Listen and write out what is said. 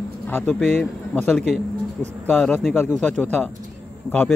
हाथों पे मसल के उसका रस निकाल के उसका चौथा घाव पे।